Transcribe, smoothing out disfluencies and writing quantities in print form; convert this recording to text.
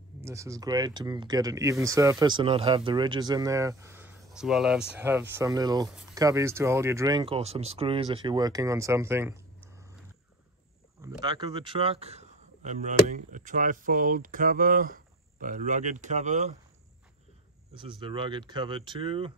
This is great to get an even surface and not have the ridges in there, as well as have some little cubbies to hold your drink or some screws if you're working on something. On the back of the truck, I'm running a trifold cover by Rugged Cover. This is the Rugged Cover 2.